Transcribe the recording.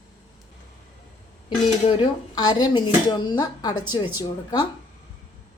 ഇനി ഇതൊരു അര മിനിറ്റ് ഒന്ന് അടച്ചു വെച്ച് കൊടുക്കാം.